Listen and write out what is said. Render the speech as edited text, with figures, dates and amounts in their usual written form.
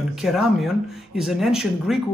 Keramion is an ancient Greek